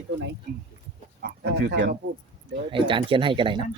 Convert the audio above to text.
ตัวไหน อ่ะมันชื่อเขียน ถ้าเราพูดเดี๋ยว ให้อาจารย์เขียนให้ก็ได้นะ